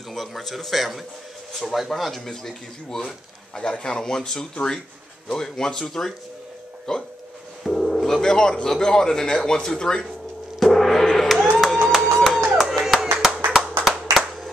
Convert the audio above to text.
Can welcome her to the family. So right behind you, Miss Vicky, if you would. I got to count of 1, 2, 3. Go ahead. 1, 2, 3. Go ahead. A little bit harder. A little bit harder than that. 1, 2, 3. There we go.